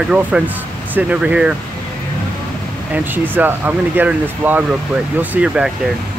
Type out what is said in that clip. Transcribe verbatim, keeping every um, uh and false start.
My girlfriend's sitting over here, and she's, uh, I'm gonna get her in this vlog real quick. You'll see her back there.